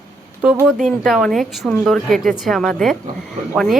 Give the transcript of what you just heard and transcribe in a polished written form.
তবুও দিনটা অনেক সুন্দর কেটেছে আমাদের, অনেক।